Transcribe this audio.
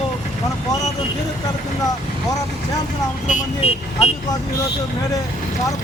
మన పోరాటం దీర్ఘకాలికంగా పోరాటం చేయాల్సిన అవసరం ఉంది. అందుకోసం ఈరోజు మేడే.